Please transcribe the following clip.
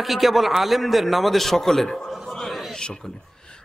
কি কেবল আলেমদের না আমাদের সকলের? সকলের।